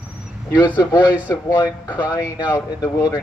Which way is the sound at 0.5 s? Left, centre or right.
Left.